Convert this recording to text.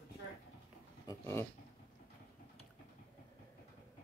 Trick.